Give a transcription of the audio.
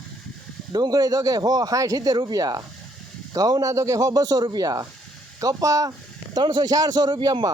ડુંગળી તો કે 160-70 રૂપિયા, ઘઉંના તો કે 100-200 રૂપિયા, કપા 300-400 રૂપિયામાં.